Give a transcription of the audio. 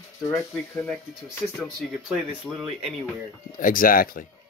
Directly connected to a system, so you could play this literally anywhere. Exactly.